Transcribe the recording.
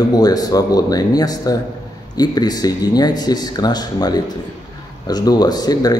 Любое свободное место и присоединяйтесь к нашей молитве. Жду вас всех, дорогие.